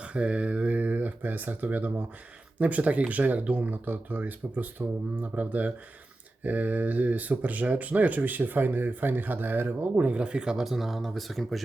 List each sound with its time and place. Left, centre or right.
0.0 s speech: right
10.1 s speech: right
10.7 s speech: centre